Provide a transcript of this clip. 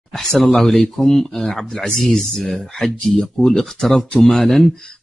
أحسن الله إليكم. عبد العزيز حجي يقول: اقترضت مالا.